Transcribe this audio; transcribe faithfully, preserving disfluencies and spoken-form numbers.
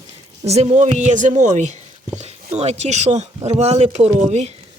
Зимові є зимові. Ну, а ті, що рвали порові.